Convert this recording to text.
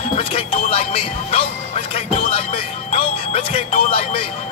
Bitch can't do it like me. No, bitch can't do it like me. No, bitch can't do it like me.